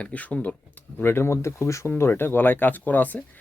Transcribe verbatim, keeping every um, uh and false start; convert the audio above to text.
কি সুন্দর, রেডের মধ্যে খুবই সুন্দর এটা, গলায় কাজ করা আছে।